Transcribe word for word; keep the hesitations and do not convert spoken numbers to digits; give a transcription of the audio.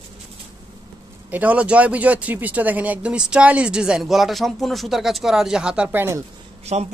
এটা হলো জয় বিজয় থ্রি পিসটা দেখেন, একদম স্টাইলিশ ডিজাইন, গলাটা সম্পূর্ণ সুতার কাজ করা, আর যে হাতার প্যানেল সম্পূর্ণ।